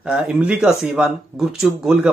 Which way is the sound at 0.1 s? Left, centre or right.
Centre.